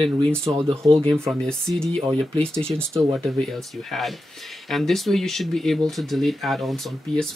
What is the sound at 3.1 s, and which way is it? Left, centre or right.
Speech, centre.